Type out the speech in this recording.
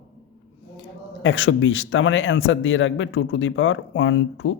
120। তার মানে অ্যান্সার দিয়ে রাখবে 2 to the power 1 2।